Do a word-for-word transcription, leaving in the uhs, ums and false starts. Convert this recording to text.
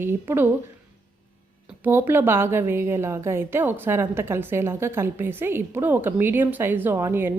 ఇప్పుడు పోపులో బాగా వేగేలాగా అయితే ఒకసారి అంతా కలిసేలాగా కలిపేసి ఇప్పుడు ఒక medium size onion.